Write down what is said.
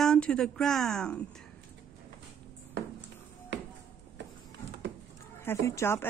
Down to the ground. Have you dropped?